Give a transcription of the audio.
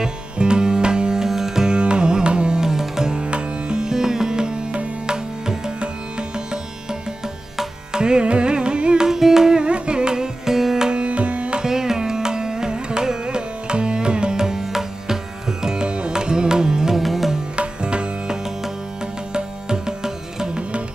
(no speech)